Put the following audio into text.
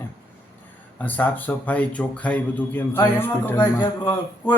આ સાફ સફાઈ, ચોખ્ખાઈ બધું કેમ છે હા, એમાં તો કાંઈ હોસ્પિટલમાં? સાહેબ કોઈ.